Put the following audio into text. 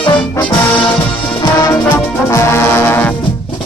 (no speech)